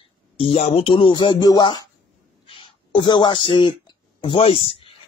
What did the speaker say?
Ìyàwó tó ló fẹ́ gbé wá, ó fẹ́ wá ṣe voice.